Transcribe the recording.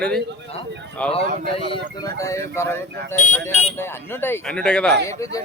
ఇది? ఆవులు ఉంటాయి, ఎద్దులు ఉంటాయి, బర్రెలు ఉంటాయి, పొట్టేళ్ళు ఉంటాయి, అన్ని ఉంటాయి. అన్ని ఉంటాయి కదా. A to Z.